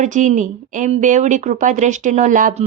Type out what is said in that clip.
એમ બેવડી કૃપાદ્રષ્ટિનો લાભ.